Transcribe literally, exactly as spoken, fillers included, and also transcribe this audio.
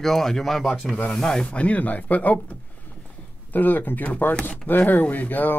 Go. I do my unboxing without a knife. I need a knife, but oh, there's other computer parts. There we go.